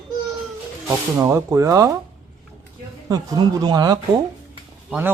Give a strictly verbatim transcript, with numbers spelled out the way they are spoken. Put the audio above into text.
밖으로 나갈 거야? 부릉부릉 안 하고? 안 하고.